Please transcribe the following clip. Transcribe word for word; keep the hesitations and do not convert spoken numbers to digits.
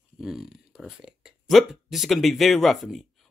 Hmm, perfect. Rip, this is gonna be very rough for me.